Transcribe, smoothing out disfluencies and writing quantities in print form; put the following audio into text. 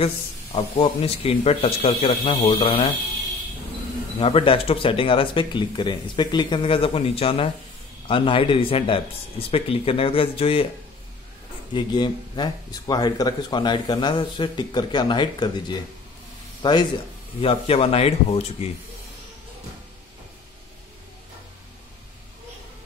आपको अपनी स्क्रीन पर टच करके रखना है, होल्ड रखना है। यहाँ पे डेस्कटॉप सेटिंग आ रहा है, इस पर क्लिक करें। इस पर क्लिक करने के बाद आपको नीचे आना है, unhide recent apps. इस पर क्लिक करने के बाद जो ये गेम है इसको हाइड कर रखे, इसको अनहाइड करना है, तो इसे टिक करके अनहाइड कर दीजिए। तो गाइस ये आपकी अब अनहाइड हो चुकी।